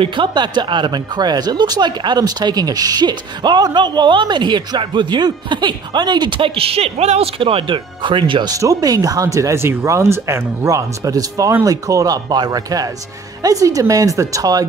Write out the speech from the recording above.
We cut back to Adam and Kraz. It looks like Adam's taking a shit. Oh, not while I'm in here trapped with you. Hey, I need to take a shit. What else can I do? Cringer still being hunted as he runs and runs, but is finally caught up by Rakaz. As he demands the tiger